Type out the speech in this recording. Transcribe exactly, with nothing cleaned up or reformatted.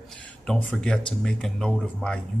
Don't forget to make a note of my